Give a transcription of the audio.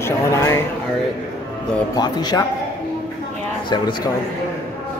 Michelle and I are at the coffee shop. Yeah. Is that what it's called?